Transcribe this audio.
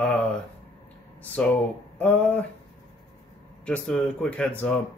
Just a quick heads up.